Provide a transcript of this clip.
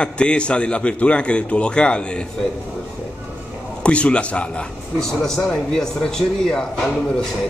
Attesa dell'apertura anche del tuo locale. Perfetto, perfetto. Qui sulla Sala. Qui sulla Sala in via Stracceria al numero 7.